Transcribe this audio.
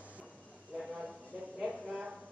แล้วก็เด็กๆ ก็